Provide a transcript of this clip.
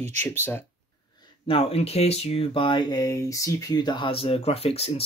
chipset. Now, in case you buy a CPU that has a graphics